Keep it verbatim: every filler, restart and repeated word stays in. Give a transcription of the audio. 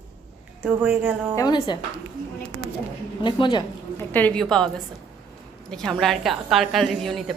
তো হয়ে গেল। কেমন হয়েছে? অনেক মজা। একটা রিভিউ পাওয়া গেছে, দেখি আমরা আর কার কার রিভিউ নিতে।